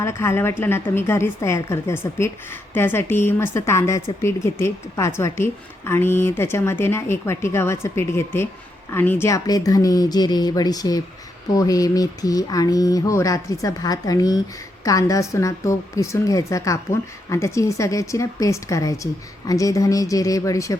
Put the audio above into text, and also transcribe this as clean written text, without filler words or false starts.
मला खायला वाटलं ना तर मी घरीच तयार करते असं पीठ. त्यासाठी मस्त तांदळाचं पीठ घेते 5 वाटी आणि त्याच्यामध्ये ना 1 वाटी गव्हाचं पीठ घेते आणि जे आपले धने, जिरे, बडीशेप, पोहे, मेथी आणि हो रात्रीचा भात आणि कांदा असतो ना तो किसून घ्यायचा कापून आणि त्याची ही सगळ्याची ना पेस्ट करायची. आणि जे धने, जिरे, बडीशेप.